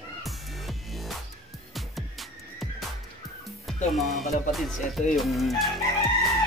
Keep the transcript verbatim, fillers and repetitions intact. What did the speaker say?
Ito mga kalapatids, ito yung